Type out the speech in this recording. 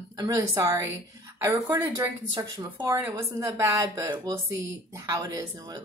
I'm really sorry. I recorded during construction before and it wasn't that bad, but we'll see how it is and what it